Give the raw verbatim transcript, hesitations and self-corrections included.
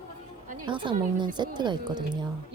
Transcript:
항상 먹는 세트가 있거든요.